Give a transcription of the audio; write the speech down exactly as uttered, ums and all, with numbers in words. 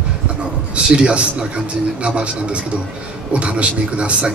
あのシリアスな感じなマーチなんですけど、お楽しみください。